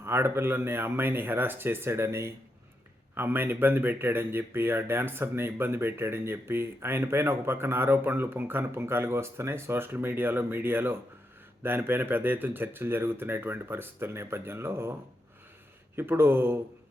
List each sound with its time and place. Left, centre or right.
0.0 s speech: right
16.0 s speech: right